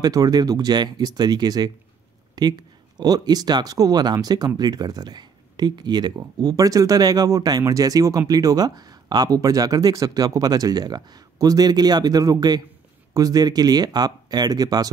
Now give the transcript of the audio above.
पे थोड़ी देर रुक जाए इस तरीके से, ठीक, और इस टास्क को वो आराम से कंप्लीट करता रहे, ठीक। ये देखो ऊपर चलता रहेगा वो टाइमर, जैसे ही वो कंप्लीट होगा आप ऊपर जाकर देख सकते हो, आपको पता चल जाएगा। कुछ देर के लिए आप इधर रुक गए, कुछ देर के लिए आप ऐड के पास।